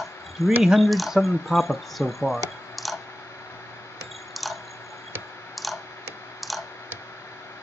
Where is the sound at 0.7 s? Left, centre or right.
Centre.